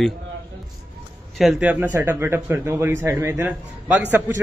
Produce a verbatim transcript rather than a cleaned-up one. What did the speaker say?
चलते अपना सेटअप वेटअप करते हैं ऊपर की साइड में इतना, बाकी सब कुछ।